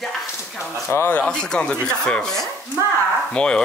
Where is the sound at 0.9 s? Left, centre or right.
Left.